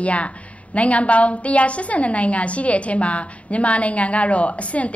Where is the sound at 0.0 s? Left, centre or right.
Left.